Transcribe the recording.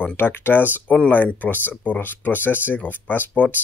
Contact us, online processing of passports.